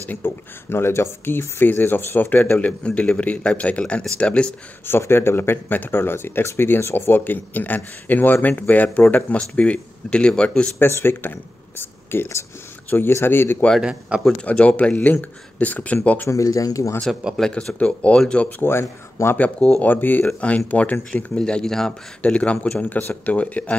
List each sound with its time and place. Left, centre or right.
0.1 s speech: left
2.6 s speech: left
4.8 s speech: left; by 10.7 s centre
10.8 s speech: left
13.7 s a man's voice: centre
14.4 s speech: left
16.3 s speech: left
17.1 s a man's voice: centre
17.4 s speech: centre
18.6 s speech: left
19.3 s speech: left
21.4 s speech: centre
22.2 s speech: left